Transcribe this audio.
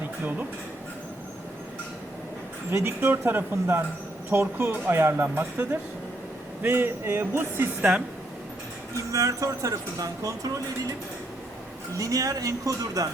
Olup redüktör tarafından torku ayarlanmaktadır. Ve bu sistem invertör tarafından kontrol edilip lineer encoder'dan.